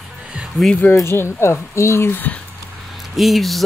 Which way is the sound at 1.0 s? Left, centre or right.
Left.